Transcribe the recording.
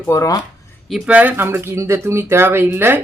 போகிறோம். இப்போ நம்மளுக்கு இந்த துணி தேவையில்லை.